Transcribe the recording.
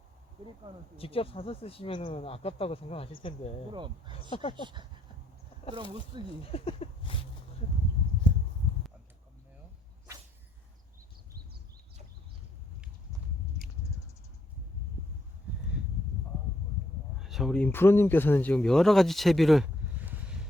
그러니까는 직접 사서 쓰시면은 아깝다고 생각하실 텐데. 그럼 못 쓰지. 안타깝네요. 자, 우리 임프로님께서는 지금 여러 가지 채비를.